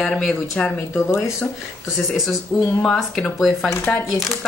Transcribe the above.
Ducharme y todo eso. Entonces eso es un must que no puede faltar. Y esto